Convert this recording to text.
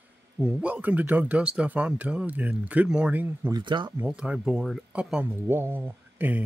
Welcome to Doug Does Stuff. I'm Doug, and good morning. We've got multiboard up on the wall, and